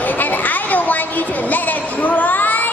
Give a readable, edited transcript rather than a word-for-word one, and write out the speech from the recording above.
And I don't want you to let that dry.